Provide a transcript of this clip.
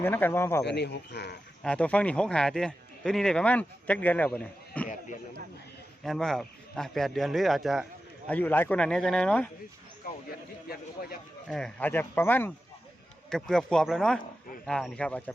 เงินนำกันบ่ครับพ่อ ตัวนี้65 ตัวฟังนี่65ติตัวนี้ได้ประมาณจักเดือนแล้วบ่เนี่ย 8 เดือนแล้วมั้ง แม่นบ่ครับ8 เดือนหรืออาจจะอายุหลายกว่านั้นแหน่จังไดเนาะ 9 เดือน 10 เดือนก็บ่ยัก เอออาจจะประมาณเกือบเกือบขวบแล้วเนาะนี่ครับอาจจะ